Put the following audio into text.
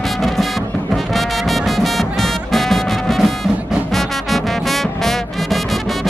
(no speech)